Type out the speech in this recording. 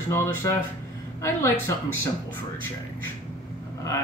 And all this stuff. I like something simple for a change.